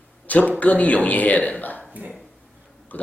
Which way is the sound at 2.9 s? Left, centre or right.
Left.